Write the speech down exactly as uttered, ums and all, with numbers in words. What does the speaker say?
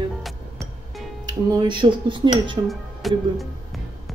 Но еще вкуснее, чем грибы.